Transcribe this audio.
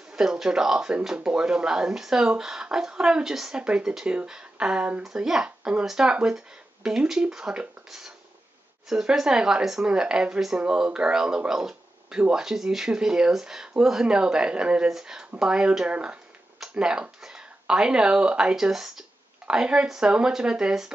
filtered off into boredom land. So I thought I would just separate the two. So yeah, I'm going to start with beauty products. So the first thing I got is something that every single girl in the world who watches YouTube videos will know about, and it is Bioderma. Now, I know I heard so much about this,